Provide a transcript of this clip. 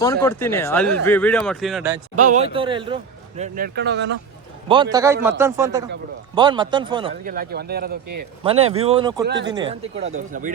Phone ಕೊಡ್ತೀನಿ, ಅಲ್ಲಿ video ಮಾಡ್ತೀನಿ ಡ್ಯಾನ್ಸ್. ಬಾ, ಹೋಯ್ತವ್ರೆ ಎಲ್ರು, ನಡ್ಕೊಂಡು ಹೋಗೋಣ. ಬೋನ್ ತಗಾಯ್ತು, ಮತ್ತೊಂದು ಫೋನ್ ತಗ ಬೋನ್, ಮತ್ತೊಂದು ಫೋನು. ಒಂದೇ ಇರೋದಕ್ಕೆ. ಮನೆ ವಿವೋನು ಕೊಟ್ಟಿದ್ದೀನಿ. ಕೊಡೋದು.